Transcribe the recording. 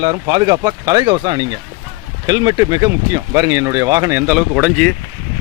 எல்லாரும் பாதுகாப்பாக தலைக்கவசம் அணிங்க. ஹெல்மெட்டு மிக முக்கியம். பாருங்கள், என்னுடைய வாகனம் எந்த அளவுக்கு உடஞ்சி.